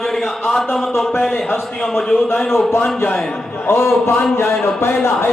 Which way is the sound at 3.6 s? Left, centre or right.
Left.